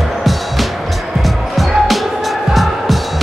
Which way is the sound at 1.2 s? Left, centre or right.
Centre.